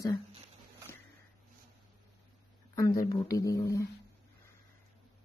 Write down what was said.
अंदर बूटी दी हुई है।